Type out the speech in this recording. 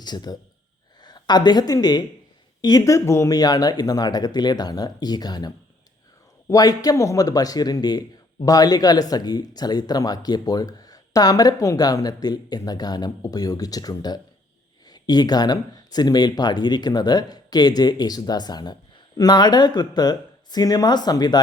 അദ്ദേഹത്തിന്റെ ഇത് ഭൂമിയാണ് എന്ന നാടകത്തിലേതാണ് ഈ ഗാനം. വൈക്കം മുഹമ്മദ് ബഷീറിന്റെ ബാല്യകാല സഖി ചലച്ചിത്രമാക്കിയപ്പോൾ താമരപ്പൂങ്കാവനത്തിൽ എന്ന ഗാനം ഉപയോഗിച്ചിട്ടുണ്ട്. ഈ ഗാനം സിനിമയിൽ പാടിയിരിക്കുന്നത് KJ യേശുദാസാണ്. നാടകകൃത്ത്, സിനിമാ സംവിധായകൻ.